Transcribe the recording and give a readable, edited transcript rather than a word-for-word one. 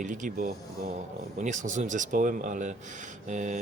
Ligi, bo nie są złym zespołem, ale